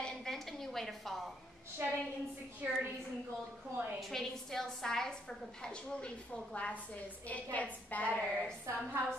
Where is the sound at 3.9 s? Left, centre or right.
Centre; by 8.2 s left.